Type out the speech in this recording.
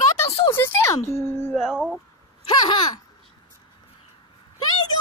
Gatans solsystem! Du, ja. Haha! Hej då!